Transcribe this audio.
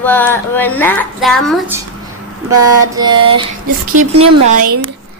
Well, not that much, but just keep in your mind.